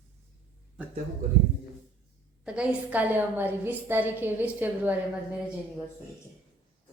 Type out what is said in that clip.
અત્યારે શું કરી? તો ગઈસ, કાલે અમારી 20 તારીખે, 20 ફેબ્રુઆરી અમારી મેરેજ એનિવર્સરી છે.